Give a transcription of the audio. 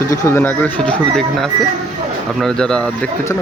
সুযোগ সুবিধা, নাগরিক সুযোগ সুবিধা এখানে আছে। আপনারা যারা দেখতে চান।